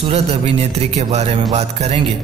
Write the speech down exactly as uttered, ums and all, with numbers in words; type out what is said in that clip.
खूबसूरत अभिनेत्री के बारे में बात करेंगे।